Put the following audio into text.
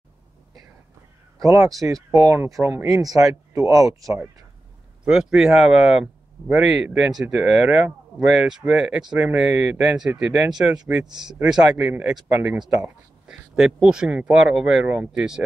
Galaxy is born from inside to outside. First we have a very density area where it's very extremely density denser with recycling expanding stuff. They pushing far away from this.